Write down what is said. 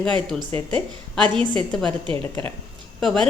பெருங்காயத்தூள் சேர்த்து அதையும் சேர்த்து வறுத்து எடுக்கிறேன். இப்போ.